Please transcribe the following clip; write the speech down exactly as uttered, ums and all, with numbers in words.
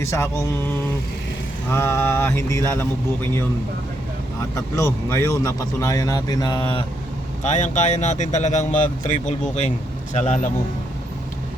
Isa akong ah, hindi Lalamove booking yun. Ah, tatlo. Ngayon, napatunayan natin na kayang-kaya natin talagang mag triple booking sa Lalamove.